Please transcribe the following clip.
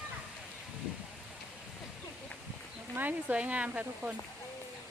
ดอกไม้ที่สวยงามค่ะทุกคน